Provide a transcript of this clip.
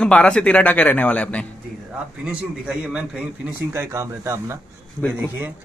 12 से 13 टाके रहने वाले हैं अपने। जी सर, आप फिनिशिंग दिखाइए, मैन फिनिशिंग का ही काम रहता है अपना। ये देखिए।